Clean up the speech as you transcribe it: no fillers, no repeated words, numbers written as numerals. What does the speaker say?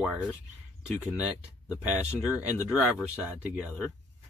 Wires to connect the passenger and the driver's side together.